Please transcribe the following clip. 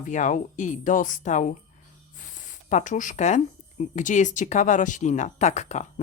I dostał w paczuszkę, gdzie jest ciekawa roślina, takka.